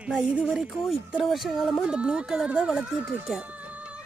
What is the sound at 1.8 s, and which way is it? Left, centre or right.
Speech, centre.